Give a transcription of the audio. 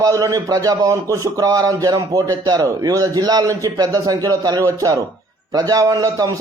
హైదరాబాద్లోని ప్రజాభవన్కు శుక్రవారం జనం పోటెత్తారు. వివిధ జిల్లాల నుంచి పెద్ద సంఖ్యలో తరలివచ్చారు. ప్రజాభవన్లో తమ